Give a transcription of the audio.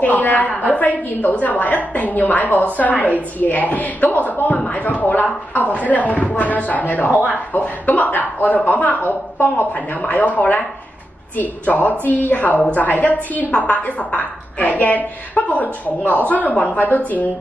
機咧，我 friend 見到即係話一定要買個相類似嘅嘢，咁我就幫佢買咗個啦。啊，或者你可以鋪翻張相喺度。好啊。好，咁啊嗱，我就講翻我幫我朋友買嗰個咧，折咗之後就係1818 yen，不過佢重啊，我相信運費都佔。